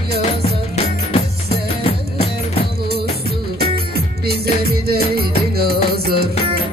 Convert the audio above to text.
Yazar. Hep sevenler balosu, bize mi değdi nazar?